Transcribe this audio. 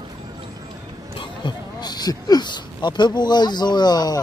앞에 보고 가야지, 서우야.